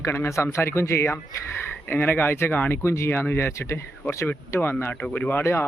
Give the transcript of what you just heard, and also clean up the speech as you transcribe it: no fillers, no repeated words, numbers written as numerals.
അങ്ങനെ സംസാരിക്കുകയും ചെയ്യാം, എങ്ങനെ കാഴ്ച കാണിക്കുകയും ചെയ്യാമെന്ന് വിചാരിച്ചിട്ട് കുറച്ച് വിട്ട് വന്ന കേട്ടോ. ഒരുപാട്.